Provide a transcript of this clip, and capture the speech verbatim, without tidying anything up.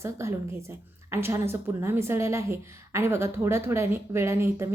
घालून घ्यायचं आहे आणि छान असं पुन्हा मिसळलेलं आहे. आणि बघा थोड्या थोड्याने वेळाने इथं मी.